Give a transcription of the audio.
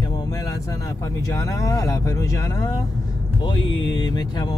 Mettiamo melanzana parmigiana, la parmigiana, poi mettiamo.